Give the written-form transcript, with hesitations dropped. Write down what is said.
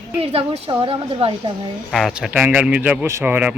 মির্জাপুর শহরে আমাদের বাড়িটা ভাই। আচ্ছা, টাঙ্গাইল মির্জাপুর শহরে।